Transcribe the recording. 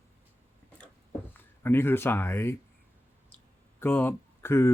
อันนี้คือสาย ก็คือ